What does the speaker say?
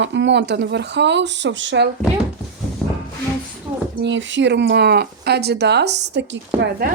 Mountain Warehouse, софшелки. Наступні фірма Adidas, такі кеди.